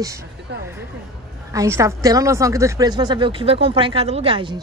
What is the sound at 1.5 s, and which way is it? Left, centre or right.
A woman's voice, centre.